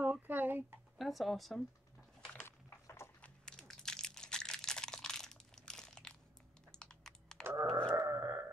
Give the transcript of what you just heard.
Okay. That's awesome.